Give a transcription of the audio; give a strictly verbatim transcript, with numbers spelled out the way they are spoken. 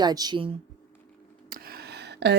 Гарячий.